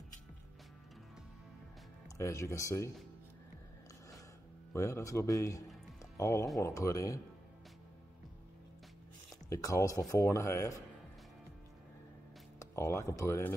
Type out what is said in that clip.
As you can see. Well, that's going to be all I'm going to put in. It calls for 4.5. All I can put in